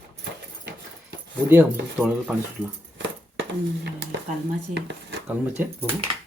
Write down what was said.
उद्या तोंडाला पाणी सुटलं. कलमाचे. कलमाचे बघू.